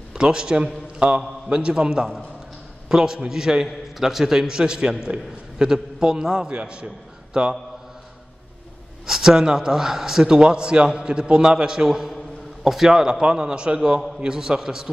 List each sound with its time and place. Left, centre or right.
0.1 s a man's voice: centre
9.0 s a man's voice: centre